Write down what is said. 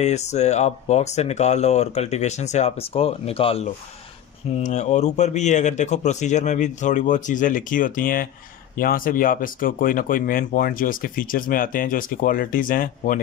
इस आप बॉक्स से निकाल लो और कल्टीवेशन से आप इसको निकाल लो। और ऊपर भी ये अगर देखो प्रोसीजर में भी थोड़ी बहुत चीज़ें लिखी होती हैं, यहाँ से भी आप इसको कोई ना कोई मेन पॉइंट जो इसके फीचर्स में आते हैं, जो इसकी क्वालिटीज़ हैं वो।